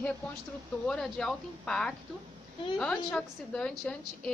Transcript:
Reconstrutora de alto impacto, antioxidante, anti.